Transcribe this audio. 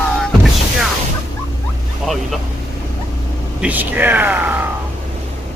डिशक्या. आईला डिशक्या.